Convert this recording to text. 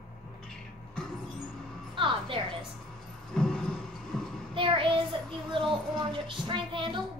Ah, there it is. There is the little orange strength handle.